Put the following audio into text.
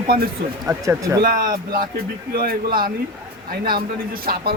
কোম্পানির সোল। আচ্ছা আচ্ছা। এগুলা ব্ল্যাকে বিক্রি হয়, এগুলা আনি আইনা আমরা নিজস্ব আপার।